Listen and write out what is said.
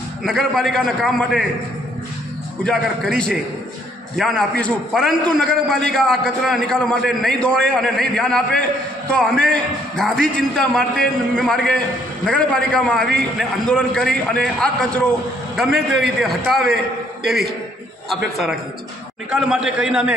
નગરપાલિકાના કામ માટે ઉજાગર કરી છે, ધ્યાન આપીશું, પરંતુ નગરપાલિકા આ કચરાના નિકાલ માટે નહીં દોડે અને નહીં ધ્યાન આપે તો અમે ગાંધી ચિંતા માટે માર્ગે નગરપાલિકામાં આવી અને આંદોલન કરી અને આ કચરો ગમે તે રીતે હટાવે એવી અપેક્ષા રાખીએ છીએ. નિકાલ માટે કરીને અમે.